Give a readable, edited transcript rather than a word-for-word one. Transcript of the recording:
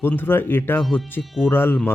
বন্ধুরা, এটা হচ্ছে কোরাল।